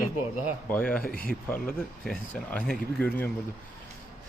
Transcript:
Bu arada ha. Bayağı iyi parladı. Yani sen ayna gibi görünüyorsun burada.